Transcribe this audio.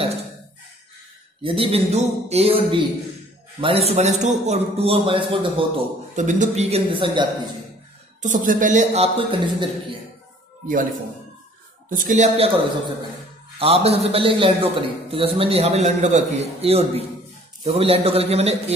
Next, यदि बिंदु A और B -2 -2 और 2 और -4 हो तो बिंदु P के निर्देशांक ज्ञात कीजिए। तो सबसे पहले आपको एक कंडीशन दे रखी है ये वाली फॉर्म, तो इसके लिए आप क्या करोगे, सबसे पहले आपने सबसे पहले एक लाइन ड्रॉ करी। तो जैसे मैंने यहाँ पे लाइन ड्रॉ कर रखी है A और B, देखो भी लाइन ड्रॉ कर रखी है मैंने।